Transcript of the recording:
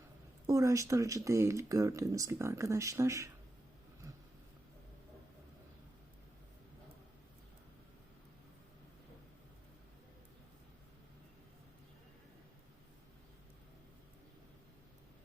Uğraştırıcı değil gördüğünüz gibi arkadaşlar.